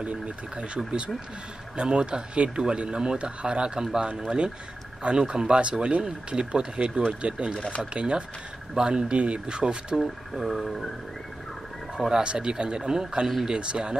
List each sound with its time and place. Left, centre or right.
0.0 s speech: right
10.3 s speech: centre
12.0 s speech: right